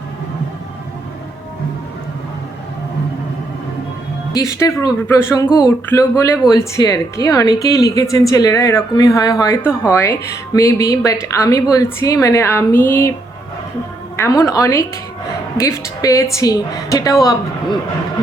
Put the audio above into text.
গিফটের প্রসঙ্গ উঠলো বলে বলছি আর কি। অনেকেই লিখেছেন ছেলেরা এরকমই হয়, হয়তো হয় মেবি, বাট আমি বলছি মানে আমি এমন অনেক গিফট পেয়েছি, সেটাও।